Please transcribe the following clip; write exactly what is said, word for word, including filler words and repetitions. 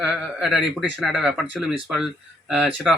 একটা রেপুটেশন একটা ব্যাপার ছিল মিউনিসিপ্যাল, সেটা।